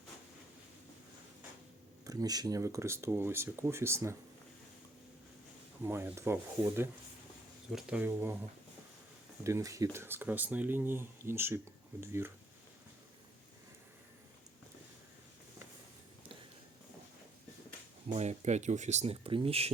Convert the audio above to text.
Приміщення використовувалося як офісне. Має два входи, звертаю увагу. Один вхід з красної лінії, інший в двір. Має 5 офісних приміщень.